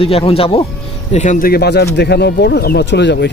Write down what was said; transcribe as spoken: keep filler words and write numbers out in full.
দিকে এখন যাব, এখান থেকে বাজার দেখানোর পর আমরা চলে যাব।